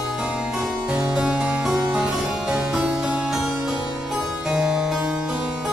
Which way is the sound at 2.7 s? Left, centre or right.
Centre.